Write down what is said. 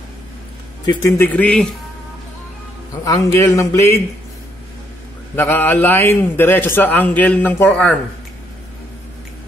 15 degree ang angle ng blade, naka-align diretso sa angle ng forearm.